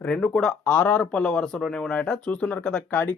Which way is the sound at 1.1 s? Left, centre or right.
Centre.